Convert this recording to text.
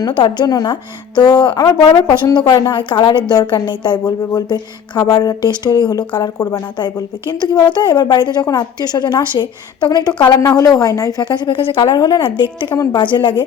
তার জন্য না। তো আমার বড় আবার পছন্দ করে না, ওই কালারের দরকার নেই তাই বলবে, বলবে খাবার টেস্ট হলেই হলো, কালার করবা না তাই বলবে। কিন্তু কী বলতো, এবার বাড়িতে যখন আত্মীয় স্বজন আসে তখন একটু কালার না হলেও হয় না, ওই ফ্যাকাশে ফ্যাকাশে কালার হলে না দেখতে কেমন বাজে লাগে।